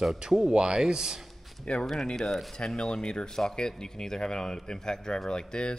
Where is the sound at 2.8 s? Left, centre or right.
Left.